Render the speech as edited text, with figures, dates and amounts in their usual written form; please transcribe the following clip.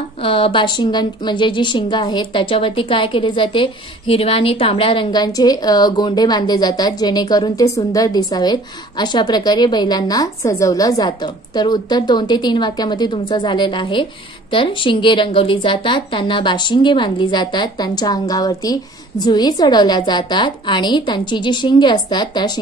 बाशिंगां म्हणजे जी शिंग आहेत त्याच्यावरती काय केले जाते, हिरव्या आणि तांबड्या रंगांचे गोंडे बांधले जातात, जेणेकरून ते सुंदर दिसावेत. अशा प्रकारे बैलांना सजवलं जातं. तर उत्तर 2 ते 3 वाक्यामध्ये तुमचं झालेलं आहे. तर शिंगे रंगवली जातात, त्यांना बाशिंगे बांधली जातात, त्यांच्या अंगावरती जुई चढवल्या जातात आणि त्यांची जी शिंगे असतात त्या.